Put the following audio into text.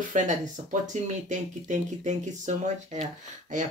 Friend that is supporting me. Thank you, thank you, thank you so much. I